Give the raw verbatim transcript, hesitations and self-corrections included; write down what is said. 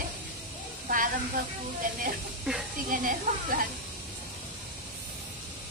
Paalam ba po, ganero. Si ganero plan.